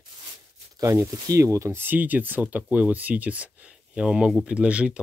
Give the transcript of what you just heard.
Ткани такие, вот он ситец, вот такой вот ситец. Я вам могу предложить.